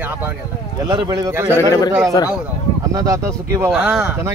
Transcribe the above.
ಆ ಭಾವನೆ ಇಲ್ಲ. ಎಲ್ಲರೂ ಬೆಳಿಬೇಕು, ಅನ್ನದಾತ ಸುಖೀಭವ. ಚೆನ್ನಾಗಿ.